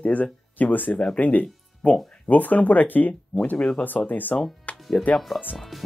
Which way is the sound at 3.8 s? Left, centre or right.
Left.